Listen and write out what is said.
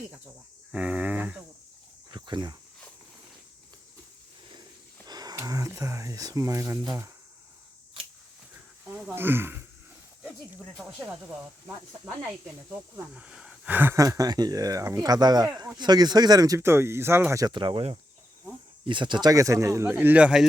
여기가 좋아. 예, 양쪽으로. 그렇군요. 아따, 이 손 많이 간다. 솔직히 그래서 오셔가지고 만나 있겠네. 좋구만. 예, 한번 가다가 서기사님 집도 이사를 하셨더라고요. 어? 이사 저쪽에서 이제 맞아요. 1년 한.